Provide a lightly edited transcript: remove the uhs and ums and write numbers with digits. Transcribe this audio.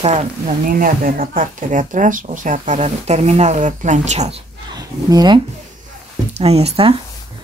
La línea de la parte de atrás, o sea, para el terminado del planchado. Miren, ahí está.